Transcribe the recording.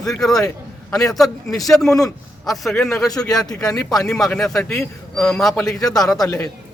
करत आहे आणि याचा निषेध म्हणून आज सगळे नगरसेवक या ठिकाणी पाणी मागण्यासाठी महापालिकेच्या दारात आले आहेत.